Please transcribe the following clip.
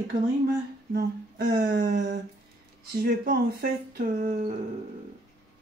Conneries, moi? Non. Si je vais pas en fait.